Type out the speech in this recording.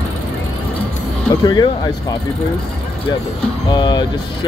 Oh, can we get an iced coffee, please? Yeah, just.